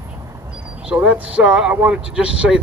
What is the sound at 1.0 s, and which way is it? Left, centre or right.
Speech, right.